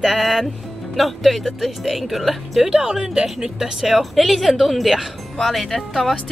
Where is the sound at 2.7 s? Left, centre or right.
Centre.